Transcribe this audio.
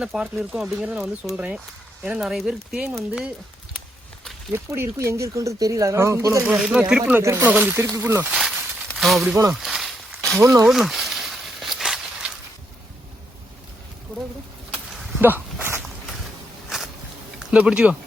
பார்க்கில் இருக்கும் அப்படிங்கிறத நான் வந்து சொல்கிறேன். ஏன்னா நிறைய பேருக்கு தேன் வந்து எப்படி இருக்கும், எங்கே இருக்குன்றது தெரியல. அதனால போகணும், போகணும். திருப்பணும், திருப்பணும், கொஞ்சம் திருப்பி போடணும். அப்படி போனா ஓடணும், ஓடணும். இந்தா, இந்த பிடிச்சிக்கோ.